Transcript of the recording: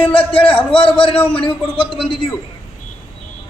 ಇಲ್ಲ ಅಂತೇಳಿ ಹಲವಾರು ಬಾರಿ ನಾವು ಮನವಿ ಕೊಡ್ಕೊತ ಬಂದಿದ್ದೀವಿ.